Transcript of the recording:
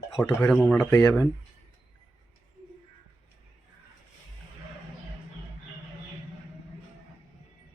Photo frame আপনারা পেয়ে যাবেন।